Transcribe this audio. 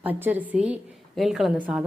பச்சரிசி எள் கலந்த சாதம்.